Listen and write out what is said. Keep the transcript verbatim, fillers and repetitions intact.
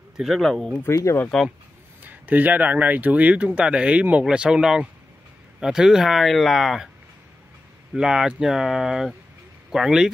thì rất là uổng phí nha bà con. Thì giai đoạn này chủ yếu chúng ta để ý một là sâu non, à, thứ hai là là à, quản lý.